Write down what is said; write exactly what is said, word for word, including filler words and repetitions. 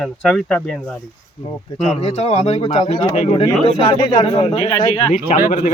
સવિતાબેન વાળી. ઓકે, ચાલો, એ ચાલો, વાંધો નહીં, કોઈ ચાલતું. ચાલુ કરી.